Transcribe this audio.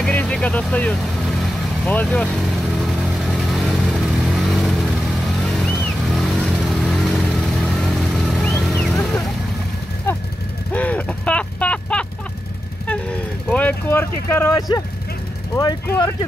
Гризлика достают. Молодежь. Ой, корки, короче. Ой, корки.